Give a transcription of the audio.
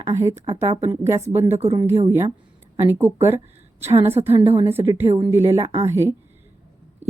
आहेत. आता आपण गॅस बंद करून घेऊया आणि कुकर छान असा थंड होण्यासाठी ठेवून दिलेला आहे.